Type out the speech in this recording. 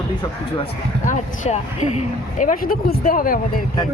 সব কিছু আছে। আচ্ছা, এবার শুধু খুঁজতে হবে আমাদেরকে।